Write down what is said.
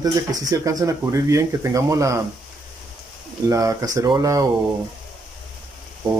Es de que sí se alcancen a cubrir bien, que tengamos la cacerola o